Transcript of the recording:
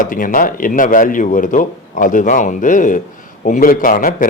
பார்த்தீங்கன்னா என்ன வேல்யூ வருதோ அதுதான் வந்து உங்களுக்கான.